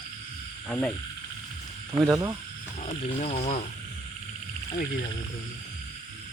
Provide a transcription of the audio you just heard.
আর নাই। তুমি ঢালো। আমার দিবি না মামা, আমি কি জানি।